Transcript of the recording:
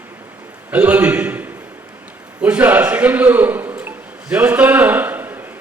ಅದು ಬಂದಿದೆ. ಬಹುಶಃ ಸಿಗಂದೂರು ದೇವಸ್ಥಾನ.